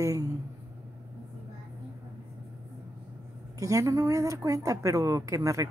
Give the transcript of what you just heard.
Que ya no me voy a dar cuenta, pero que me recuerden.